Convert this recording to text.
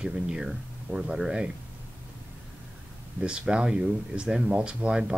Given year, or letter A. This value is then multiplied by